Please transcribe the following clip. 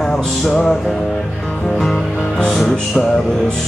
Sucker, searched by the